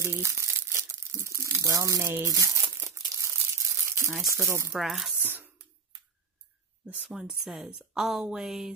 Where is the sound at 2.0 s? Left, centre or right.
Right.